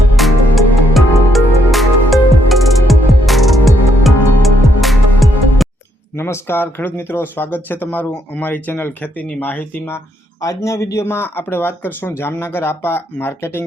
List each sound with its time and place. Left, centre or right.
0.2 s music: centre
6.1 s speech: left
10.4 s speech: left
11.0 s speech: left